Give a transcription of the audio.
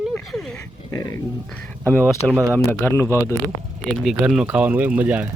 અમે હોસ્ટેલમાં અમને ઘરનું ભાવતું હતું. એક દી ઘરનું ખાવાનું હોય, મજા આવે.